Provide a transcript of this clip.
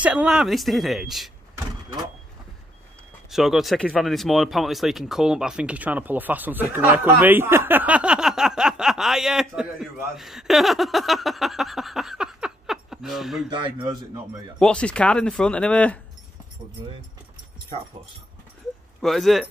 Set an alarm in this day and age. What? So I've got to take his van in this morning. Apparently it's leaking coolant, but I think he's trying to pull a fast one so he can work with me. Yeah. I get a new van. No, Luke diagnosed it, not me. What's his card in the front anyway? What do you mean? Cat puss. What is it?